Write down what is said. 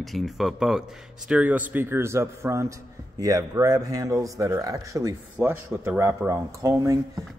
19-foot boat. Stereo speakers up front. You have grab handles that are actually flush with the wraparound coaming.